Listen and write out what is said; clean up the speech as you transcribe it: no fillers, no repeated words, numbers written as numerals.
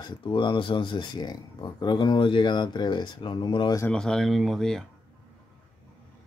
Se estuvo dándose 11-100. Pues creo que no lo llega a dar tres veces. Los números a veces no salen el mismo día.